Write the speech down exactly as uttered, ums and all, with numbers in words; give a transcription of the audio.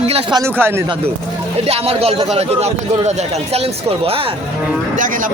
Glass পানিও খায়নি দাদু। এটা আমার গল্প করা, কিন্তু আপনি গরুটা দেখান, চ্যালেঞ্জ করবো। হ্যাঁ, দেখেন।